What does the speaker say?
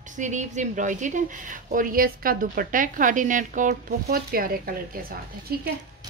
Sleeves embroidered है और ये इसका दुपट्टा है खादी नेट का और बहुत प्यारे कलर के साथ है, ठीक है।